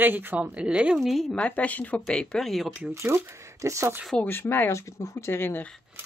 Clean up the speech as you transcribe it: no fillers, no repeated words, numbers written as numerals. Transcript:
Kreeg ik van Leonie, My Passion for Paper, hier op YouTube. Dit zat volgens mij, als ik het me goed herinner,